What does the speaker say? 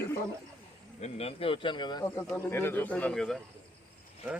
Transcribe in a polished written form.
నేను అందుకే వచ్చాను కదా, నేనే చూస్తున్నాను కదా. ఆ?